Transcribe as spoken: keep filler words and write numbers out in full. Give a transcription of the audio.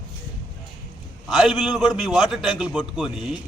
Oil బిల్లులు కూడా మీ water ట్యాంకులు పట్టుకొని.